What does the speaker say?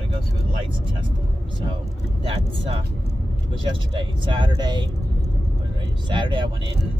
To go through the lights and test them. So that's was yesterday. Saturday, I went in.